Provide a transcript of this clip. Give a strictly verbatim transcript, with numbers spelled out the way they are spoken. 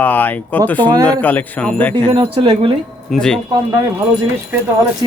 ভাই, কত সুন্দর কালেকশন দেখেন। ডিজাইন হচ্ছে এগুলি। জি। একদম কম দামে ভালো জিনিস পেতে হলে।